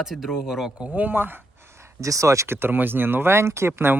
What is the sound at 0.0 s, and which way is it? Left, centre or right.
Speech, centre.